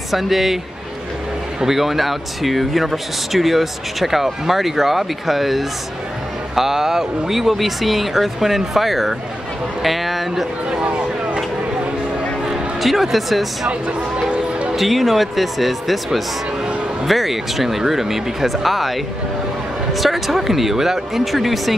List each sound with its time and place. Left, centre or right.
0.1 s speech: centre
1.6 s speech: centre
10.7 s a sound: right
12.8 s speech: centre
14.3 s music: right
14.8 s speech: centre